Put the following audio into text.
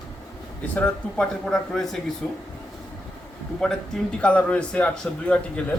এছাড়া টু পার্টের প্রোডাক্ট রয়েছে কিছু। টু পার্টের তিনটি কালার রয়েছে 802 আর্টিকেলের।